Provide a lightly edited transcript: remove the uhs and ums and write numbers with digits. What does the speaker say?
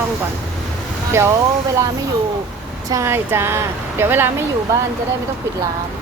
องก่อน เดี๋ยวเวลาไม่อยู่ใช่จ้า เดี๋ยวเวลาไม่อยู่บ้านจะได้ไม่ต้องปิดร้าน